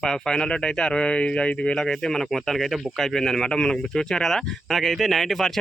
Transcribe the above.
Final rate అయితే 65,000కి అయితే మనకు మొత్తానికి అయితే బుక్ అయిపోయింది అనమాట. మనకు చూసినారు కదా, మనకైతే 90%